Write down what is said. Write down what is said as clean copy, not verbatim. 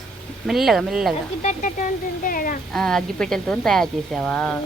మెల్లగా మెల్లగా. అగ్గిపెట్టెలతో తయారు చేసావా?